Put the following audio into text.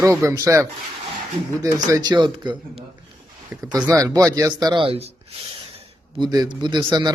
Робим, шеф. Буде все чітко. Так, ти знаєш, бать, я стараюсь. Буде все нормально.